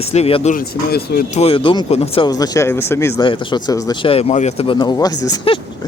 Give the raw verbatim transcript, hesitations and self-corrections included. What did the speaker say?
Слів, я дуже ціную свою твою думку, ну це означає, ви самі знаєте, що це означає, мав я тебе на увазі.